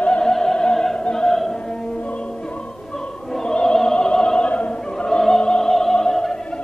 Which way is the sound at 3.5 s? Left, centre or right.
Centre.